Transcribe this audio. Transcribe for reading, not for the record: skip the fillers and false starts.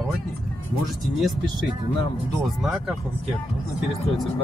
Можете не спешить. Нам до знака Хомтех нужно перестроиться.